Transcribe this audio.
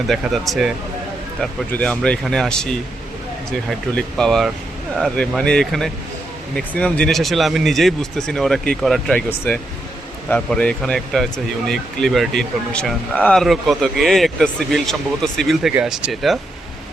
দেখা যাচ্ছে। তারপর যদি আমরা এখানে আসি যে হাইড্রোলিক পাওয়ার, আরে মানে এখানে ম্যাক্সিমাম জিনিস আসলে আমি নিজেই বুঝতেছি না ওরা কী করার ট্রাই করছে। তারপরে এখানে একটা হচ্ছে unique liberty information, আরও কত কি। এই একটা সিভিল, সম্ভবত সিভিল থেকে আসছে এটা।